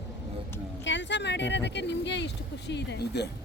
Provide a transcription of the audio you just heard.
ಕೆಲಸ ಮಾಡಿರೋದಕ್ಕೆ ನಿಮಗೆ ಇಷ್ಟು ಖುಷಿ ಇದೆ. ಇದೆ.